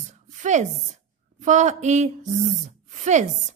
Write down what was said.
Fizz. F-I-Z, fizz.